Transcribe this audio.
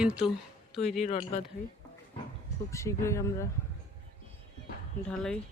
কিন্তু তৈরি রড বাঁধাই, খুব শীঘ্রই আমরা ঢালাই।